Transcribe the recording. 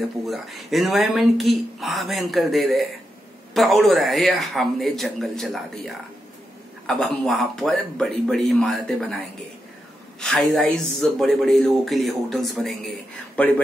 पूरा एनवायरनमेंट की माँ बहन कर दे रहे, प्राउड हो रहा है, हमने जंगल जला दिया, अब हम वहां पर बड़ी बड़ी इमारतें बनाएंगे, हाई राइज बड़े बड़े लोगों के लिए होटल्स बनेंगे, बड़े बड़े।